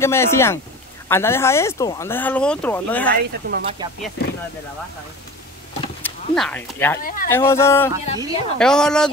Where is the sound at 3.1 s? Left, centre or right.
Right.